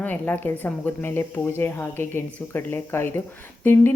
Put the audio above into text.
ಎಲ್ಲ ಕೆಲಸ ಮುಗಿದ ಮೇಲೆ ಪೂಜೆ ಹಾಗೆ ಗೆಣಸು ಕಡಲೆಕಾಯ್ದು ತಿಂಡಿ.